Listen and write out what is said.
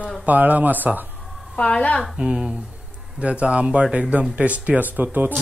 पाळा मासा. पाळा. ज्याचा आंबाट एकदम टेस्टी असतो तोच.